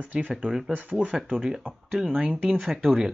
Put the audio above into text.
3 factorial plus 4 factorial up till 19 factorial.